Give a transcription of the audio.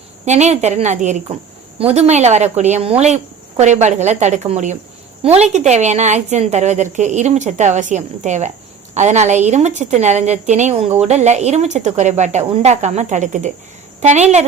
நினைவு திறன் அதிகரிக்கும். முதுமையில வரக்கூடிய மூளை குறைபாடுகளை தடுக்க முடியும். மூளைக்கு தேவையான ஆக்சிஜன் தருவதற்கு இரும்புச்சத்து அவசியம் தேவை. அதனால இரும்புச்சத்து நிறைஞ்ச திணை உங்க உடல்ல இரும்புச்சத்து குறைபாட்டை உண்டாக்காம தடுக்குது. திணையில.